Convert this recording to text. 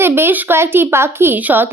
বেশ কয়েকটি পাখি।